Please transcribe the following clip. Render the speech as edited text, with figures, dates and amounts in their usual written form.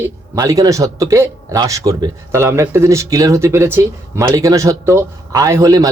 মালিকানা সত্ত্বকে হ্রাস করবে। তাহলে আমরা একটা জিনিস ক্লিয়ার হতে পেরেছি, মালিকানা সত্ত্ব আয় হলে।